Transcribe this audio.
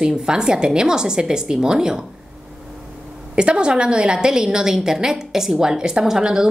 infancia. Tenemos ese testimonio. Estamos hablando de la tele y no de internet, es igual. Estamos hablando de un